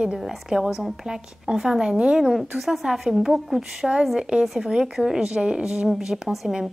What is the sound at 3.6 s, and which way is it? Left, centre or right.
Speech, right.